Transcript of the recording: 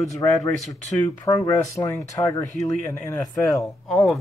Rad Racer 2, Pro Wrestling, Tiger Healy, and NFL. All of